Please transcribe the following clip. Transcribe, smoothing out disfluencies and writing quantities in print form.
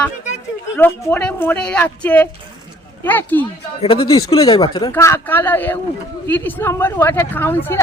লোক পড়ে মরে যাচ্ছে, এ কি? এটাতে তো স্কুলে যায় বাচ্চারা। কালো 30 নম্বর ওয়ার্ডের কাউন্সিলর।